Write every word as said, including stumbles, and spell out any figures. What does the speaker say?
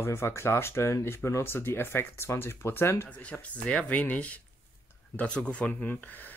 Auf jeden Fall klarstellen, ich benutze die Effekt zwanzig Prozent. Also ich habe sehr wenig dazu gefunden.